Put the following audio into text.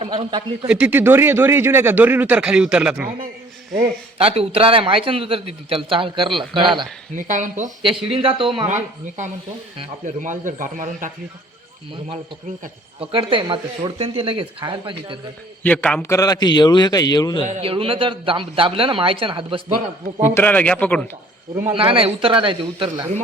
मारून टाकली तर? ए, ती ती दोरी आहे, दोरी आहे जुन्या, त्या दोरीन उतर खाली उतरलात मग. नाही, नाही. ए. हा, ते उतरायला मायच्यान उतरते ती, त्याला चाल करला कळाला. मी काय म्हणतो? त्या शिडीन जातो मामा. नाही, मी काय म्हणतो, आपल्या रुमाल जर गाठ मारून टाकली तर रुमाल पकडल का ते? पकडते मात्र सोडते ना ते लगेच, खायला पाहिजे त्याला. एक काम करा लागते, येळू हे काय येळू ना. येळून जर दाबलं ना मायच्यान हात बसते. बरं. उतरायला घ्या पकडून. रुमाल. नाही नाही, उतरायला ते उतरला. रुमाल.